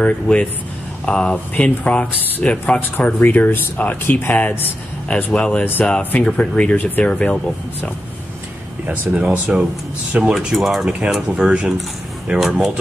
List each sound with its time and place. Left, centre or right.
0.0 s speech: centre
8.8 s speech: right
10.4 s speech: centre
10.9 s speech: centre